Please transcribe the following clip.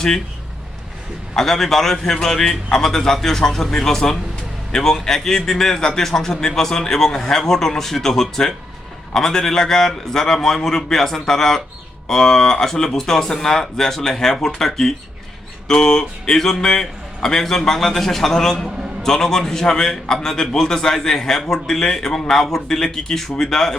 আগামী 12 ফেব্রুয়ারি আমাদের জাতীয় সংসদ নির্বাচন এবং একই দিনে জাতীয় সংসদ নির্বাচন এবং হ্যাঁ ভোট অনুষ্ঠিত হচ্ছে। আমাদের এলাকার যারা ময়মুরব্বী আছেন তারা আসলে বুঝতে পারছেন না যে আসলে হ্যাঁ ভোটটা কি। তো এই জন্যে আমি একজন বাংলাদেশের সাধারণ জনগণ হিসাবে আপনাদের বলতে চাই যে হ্যাঁ ভোট দিলে এবং না ভোট দিলে কি কি সুবিধা।